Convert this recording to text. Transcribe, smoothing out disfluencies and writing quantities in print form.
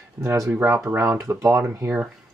And then as we wrap around to the bottom here,